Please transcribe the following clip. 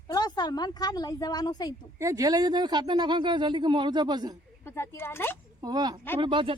પેલો સલમાન ખાન લઈ જવાનો છે ઈ તો. એ જે લઈ તમે ખાતર નાખવાનું કરો જલ્દી, કે મોડું થાય પછી. જતી રહે નહીં. હવે આપણે બસ.